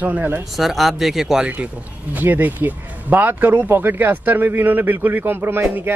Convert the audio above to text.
होने वाला है। सर आप देखिए क्वालिटी को, ये देखिए। बात करूं पॉकेट के अस्तर में भी इन्होंने बिल्कुल भी कॉम्प्रोमाइज नहीं किया।